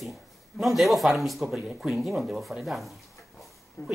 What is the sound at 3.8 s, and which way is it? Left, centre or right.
Speech, left.